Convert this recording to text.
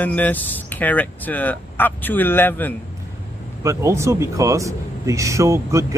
Villainous character up to 11. But also because they show good.